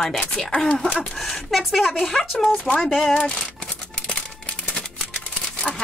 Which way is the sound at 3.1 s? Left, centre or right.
Left.